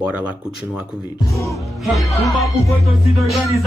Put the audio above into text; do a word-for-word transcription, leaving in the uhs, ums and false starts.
Bora lá continuar com o vídeo. O papo foi torcida organizada.